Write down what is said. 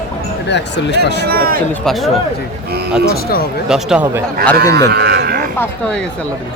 এটা 41,500। 41,500। আচ্ছা। 10টা হবে। 10টা হবে। আরো কিনবেন? 5টা হয়ে গেছে আল্লাহ।